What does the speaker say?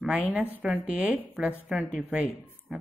Minus 28 plus 25.